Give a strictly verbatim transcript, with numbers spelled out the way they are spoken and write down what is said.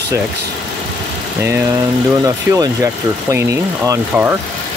Six and doing a fuel injector cleaning on car.